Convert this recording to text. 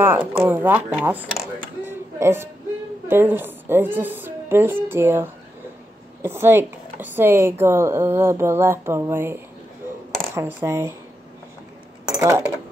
Not going that fast. It spins. It just spins still. It's like, say, go a little bit left or right. I kind of say, but.